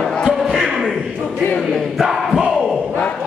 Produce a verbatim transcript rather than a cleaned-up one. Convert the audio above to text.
To kill me. That pole.